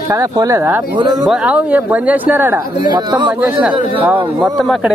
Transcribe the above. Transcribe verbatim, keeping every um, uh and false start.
కదా పోలేదా? అవు బంద్ చేసినారాడ, మొత్తం బంద్ చేసినారు మొత్తం అక్కడ.